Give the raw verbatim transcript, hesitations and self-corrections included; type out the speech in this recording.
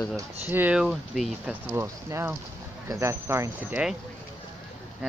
Two, the Festival of Snow, because that's starting today.